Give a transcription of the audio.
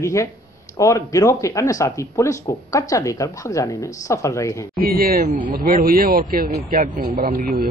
है और गिरोह के अन्य साथी पुलिस को कच्चा देकर भाग जाने में सफल रहे हैं। ये मुठभेड़ हुई है और क्या बरामदगी हुई है?